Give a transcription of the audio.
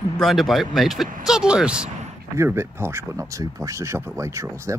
Roundabout made for toddlers. If you're a bit posh but not too posh to shop at Waitrose, they have